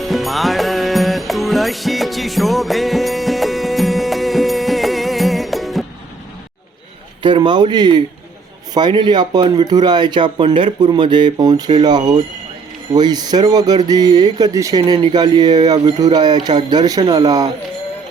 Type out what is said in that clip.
माळ तुळशीची शोभे. तर माऊली, फायनली आपण विठुरायाच्या पंढरपूरमध्ये पोहोचलेलो आहोत व ही सर्व गर्दी एक दिशेने निघाली आहे या विठुरायाच्या दर्शनाला.